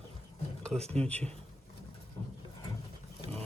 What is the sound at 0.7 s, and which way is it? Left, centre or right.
Speech, right.